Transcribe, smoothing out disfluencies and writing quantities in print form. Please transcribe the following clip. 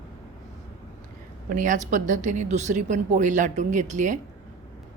पण याच पद्धतीने दुसरी पण पोळी लाटून घेतली आहे.